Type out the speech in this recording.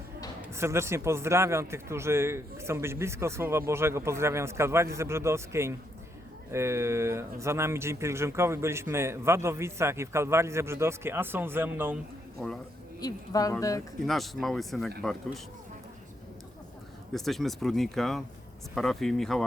Serdecznie pozdrawiam tych, którzy chcą być blisko Słowa Bożego. Pozdrawiam z Kalwarii Zebrzydowskiej. Za nami dzień pielgrzymkowy. Byliśmy w Wadowicach i w Kalwarii Zebrzydowskiej, a są ze mną Ola i Waldek. I nasz mały synek Bartuś. Jesteśmy z Prudnika, z parafii Michała.